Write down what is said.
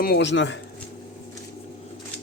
Можна.